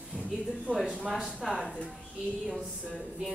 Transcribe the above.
E depois, mais tarde, iriam-se vender.